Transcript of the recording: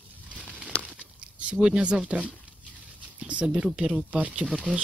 Сегодня-завтра соберу первую партию баклажанов.